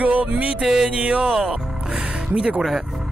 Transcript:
を見てによ。見てこれ。